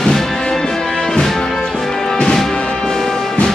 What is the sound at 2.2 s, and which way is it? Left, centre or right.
Music, centre.